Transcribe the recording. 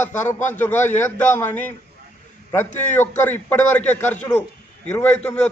సర్పంచుగా వేద్దామని ప్రతి ఒక్కరు ఇప్పటివరకే ఖర్చులు 29వ.